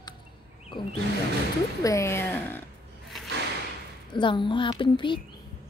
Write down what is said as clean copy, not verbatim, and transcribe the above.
Cùng tìm hiểu một chút về dòng hoa Pink Peach.